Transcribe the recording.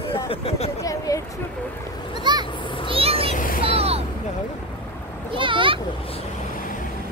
Because you'll get me in trouble. But that's stealing, Bob. No. Yeah.